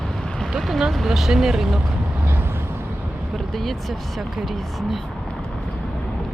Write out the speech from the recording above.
А тут у нас блошиний ринок. Продається всяке різне.